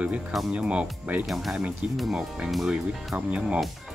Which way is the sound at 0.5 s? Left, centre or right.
Right.